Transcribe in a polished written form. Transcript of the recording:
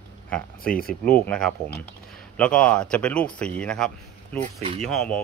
ฮะ40 ลูกนะครับผม แล้วก็จะเป็นลูกสีนะครับ ลูกสียี่ห้อวอล